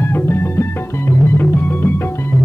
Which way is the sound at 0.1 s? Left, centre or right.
Left.